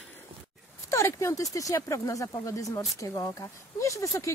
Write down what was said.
Wtorek, 5 stycznia, prognoza pogody z Morskiego Oka. Niż wysokie